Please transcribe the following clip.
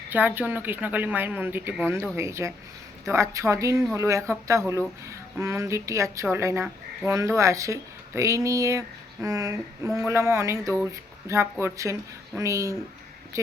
যার জন্য কৃষ্ণকালী মায়ের মন্দিরটি বন্ধ হয়ে যায়। তো আর 6 দিন হলো, এক সপ্তাহ হলো মন্দিরটি আর চলে না, বন্ধ আছে। তো এই নিয়ে মঙ্গলা মা অনেক দৌড়ঝাঁপ করছেন উনি।